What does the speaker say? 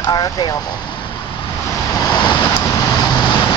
Are available.